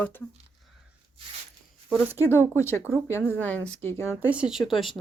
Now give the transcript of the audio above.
Порозкидав куча круп, я не знаю наскільки, на 1000 точно.